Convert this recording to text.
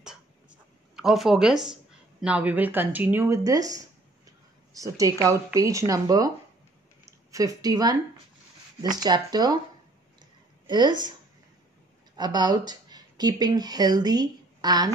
Of August. Now we will continue with this. So take out page number 51. This chapter is about keeping healthy and